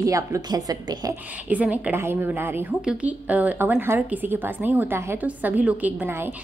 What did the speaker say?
आप लोग कह सकते हैं। इसे मैं कढ़ाई में बना रही हूँ क्योंकि ओवन हर किसी के पास नहीं होता है, तो सभी लोग केक बनाए।